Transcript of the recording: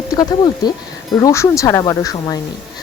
সত্যি কথা বলতে রসুন ছাড়াবারও সময় নেই।